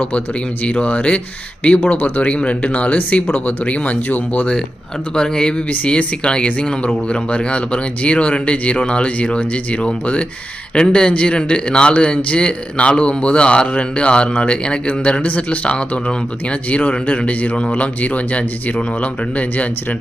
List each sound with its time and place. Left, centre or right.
0.6 s speech: left
2.0 s speech: left
2.2 s speech: left
5.1 s speech: left
5.5 s speech: left
6.2 s speech: left
14.8 s speech: left
16.8 s speech: left